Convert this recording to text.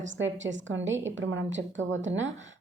Subscribe చేసుకోండి. ఇప్పుడు మనం చెప్పుకోబోతున్న